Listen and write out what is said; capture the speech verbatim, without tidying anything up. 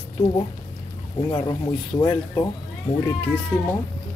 Estuvo un arroz muy suelto, muy riquísimo.